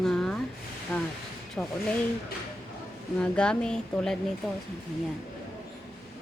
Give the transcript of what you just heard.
Mga chocolate, mga gummy tulad nito. Ayan.